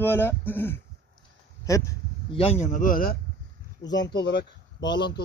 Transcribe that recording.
Böyle hep yan yana böyle uzantı olarak, bağlantı.